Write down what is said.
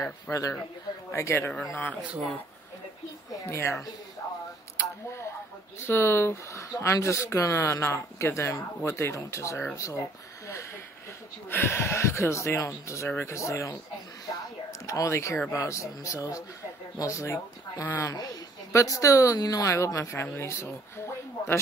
Whether I get it or not, so yeah. So I'm just gonna not give them what they don't deserve, so because they don't deserve it, because they don't, all they care about is themselves, mostly. But still, you know, I love my family, so that's